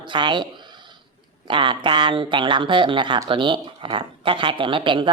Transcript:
ใช้ การแต่งลำเพิ่มนะครับ ตัวนี้นะครับ ถ้าใครแต่งไม่เป็นก็